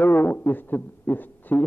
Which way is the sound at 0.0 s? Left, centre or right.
Left.